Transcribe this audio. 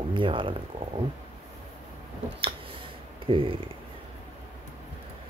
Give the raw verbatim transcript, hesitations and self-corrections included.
없냐라는 거. 오케이.